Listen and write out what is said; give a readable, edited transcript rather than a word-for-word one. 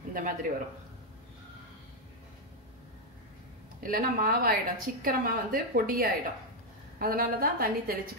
இந்த மாதிரி வரும். இல்லைன்னா மாவாயிடும், சீக்கிரமாக வந்து பொடியாயிடும். அதனால தான் தண்ணி தெளிச்சு.